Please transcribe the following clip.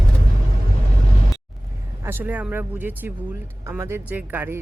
আসলে আমরা বুঝেছি ভুল, আমাদের যে গাড়ির।